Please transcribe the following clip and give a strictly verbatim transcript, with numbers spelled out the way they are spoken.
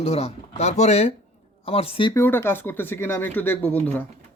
বন্ধুরা, তারপরে আমার সিপিইউটা কাজ করতেছে কিনা আমি একটু দেখবো বন্ধুরা।